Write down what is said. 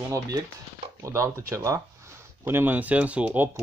Un obiect, o de altă ceva, punem în sensul opus.